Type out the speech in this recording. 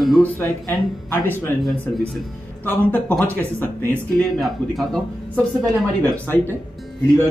Loop strike and artist management services. तो आप हम तक पहुंच कैसे सकते हैं, इसके लिए मैं आपको दिखाता हूं। सबसे पहले हमारी वेबसाइट है।